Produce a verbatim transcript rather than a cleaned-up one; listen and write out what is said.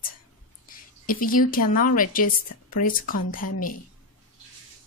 If you cannot resist, please contact me.